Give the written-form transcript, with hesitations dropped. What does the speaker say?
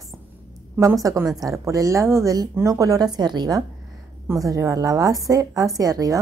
Vamos a comenzar por el lado del no color hacia arriba. Vamos a llevar la base hacia arriba.